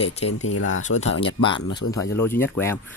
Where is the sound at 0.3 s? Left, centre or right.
Left.